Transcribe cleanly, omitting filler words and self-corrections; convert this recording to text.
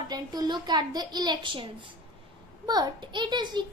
To look at the elections. But it is